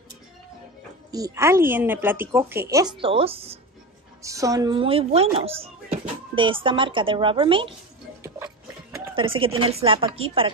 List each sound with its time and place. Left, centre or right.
1.1 s speech: centre
9.1 s speech: centre